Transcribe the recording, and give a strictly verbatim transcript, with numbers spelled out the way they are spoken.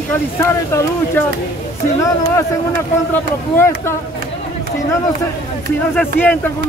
Radicalizar esta lucha, si no nos hacen una contrapropuesta, si no, no se, si no se sientan con